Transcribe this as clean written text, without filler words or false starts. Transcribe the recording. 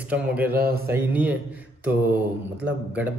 System वगैरह सही नहीं है, तो मतलब गड़बड़।